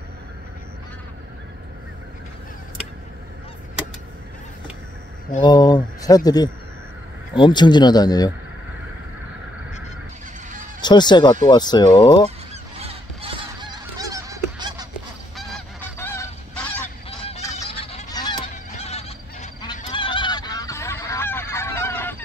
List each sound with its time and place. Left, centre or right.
5.4 s speech: centre
10.8 s speech: centre
12.7 s goose: right
15.3 s goose: centre
17.6 s honk: left
18.5 s honk: left; by 22.1 s centre